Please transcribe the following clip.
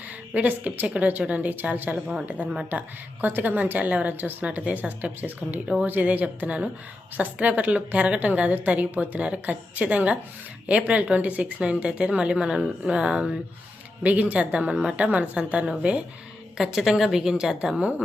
Video skip చేయకుండా చూడండి, చాలా చాలా బాగుంటుంది అనమాట. కొత్తగా మన ఛానల్ ఎవరైనా చూస్తున్నట్టయితే సబ్స్క్రైబ్ చేసుకోండి. రోజు ఇదే చెప్తున్నాను, సబ్స్క్రైబర్లు పెరగటం కాదు తరిగిపోతున్నారు. ఖచ్చితంగా ఏప్రిల్ 26 9 అయితే మళ్ళీ మనం బిగించేద్దాం అనమాట. మనసంతా నువ్వే ఖచ్చితంగా బిగించేద్దాము.